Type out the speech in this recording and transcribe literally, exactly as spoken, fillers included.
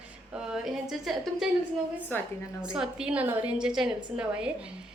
अं, ह्यांच्या चॅ- तुमच्या चॅनलचं नाव काय? स्वाती ननवरे. स्वाती ननवरे यांच्या चॅनलचं नाव आहे.